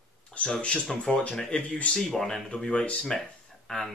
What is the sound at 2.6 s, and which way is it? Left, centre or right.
Speech, left.